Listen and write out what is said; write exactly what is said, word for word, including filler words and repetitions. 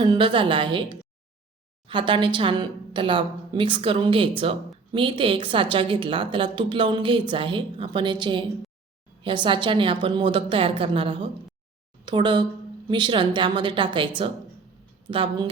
थंड झालं आहे. हाताने छान त्याला मिक्स करून घ्यायचं. मी इथे एक साचा घेतला, त्याला तूप लावून घ्यायचं आहे. आपण याचे ह्या साच्याने आपण मोदक तयार करणार आहोत. थोडं मिश्रण त्यामध्ये टाकायचं, दाबून.